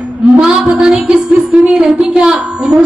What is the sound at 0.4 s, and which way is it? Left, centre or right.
A man's voice, centre.